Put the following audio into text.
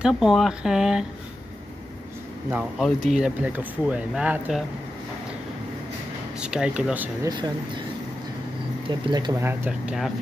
Tot morgen. Nou, alle dieren hebben lekker voer en water. Eens kijken, Los en Liffen. Die hebben lekker water.